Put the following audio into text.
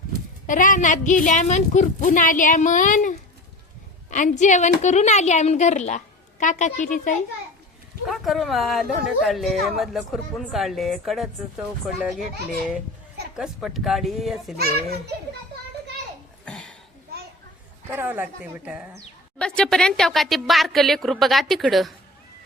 रानात गेल्या म्हण, खुरपून आल्या म्हण आणि जेवण करून आल्या म्हण घरला. काका केली जाई? का करू मा, धोंडे काढले, मधलं खुरपून काढले, कडच चौकडलं घेतले, कसपट काढी असले करावं लागते बेटा. बसच्यापर्यंत तेव्हा का ते बारक लेकरू बघा तिकडं.